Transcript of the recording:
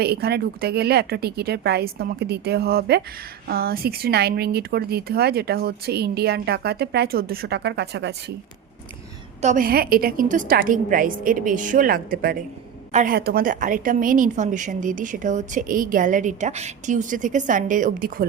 এখানে ঢুকতে গেলে একটা টিকিটের প্রাইস তোমাকে দিতে হবে 69 রিঙ্গিট করে দিতে হয়, যেটা হচ্ছে ইন্ডিয়ান টাকাতে প্রায় 1400 টাকার কাছাকাছি। তবে হ্যাঁ, এটা কিন্তু স্টার্টিং প্রাইস, এর বেশিও লাগতে পারে। আর হ্যাঁ, তোমাদের আরেকটা মেন ইনফরমেশান দিয়ে দিই, সেটা হচ্ছে এই গ্যালারিটা টিউসডে থেকে সানডে অবধি খোলা।